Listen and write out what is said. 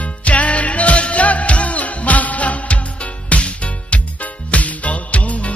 কেন জাদু মাখা। কত।